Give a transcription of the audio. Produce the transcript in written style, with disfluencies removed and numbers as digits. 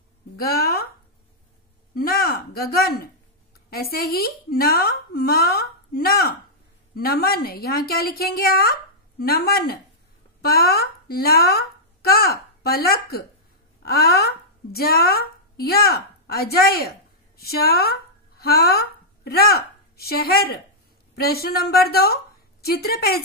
ग न गगन। ऐसे ही न म न नमन। यहाँ क्या लिखेंगे आप? नमन। प ल क पलक। अ ज य अजय। श ह र शहर। प्रश्न नंबर 2, चित्र पहचान।